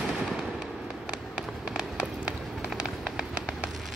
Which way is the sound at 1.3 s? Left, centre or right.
Centre.